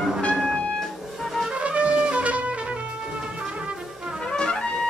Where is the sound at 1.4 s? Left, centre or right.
Right.